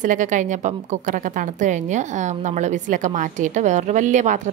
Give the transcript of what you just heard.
വിസിലൊക്കെ കഴിഞ്ഞപ്പം കുക്കറൊക്കെ തണുത്ത് കഴിഞ്ഞ് നമ്മൾ വിസിലൊക്കെ മാറ്റിയിട്ട് വേറൊരു വലിയ പാത്രത്തിൽ.